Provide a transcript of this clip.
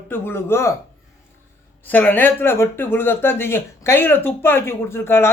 வெட்டு விழுகும். சில நேரத்தில் வெட்டு விழுகத்தான் செய்யும். கையில் துப்பாக்கி கொடுத்துருக்காள்.